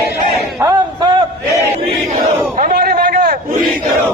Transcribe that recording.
हम सब हमारी मांगे।